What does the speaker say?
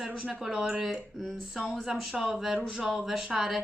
Różne kolory, są zamszowe, różowe, szare.